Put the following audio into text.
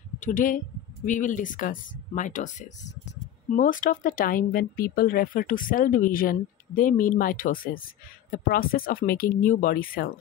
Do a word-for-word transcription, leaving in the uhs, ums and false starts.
Today we will discuss mitosis. Most of the time when people refer to cell division, they mean mitosis, the process of making new body cells.